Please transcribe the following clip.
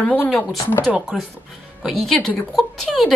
먹었냐고 진짜 막 그랬어. 그러니까 이게 되게 코팅이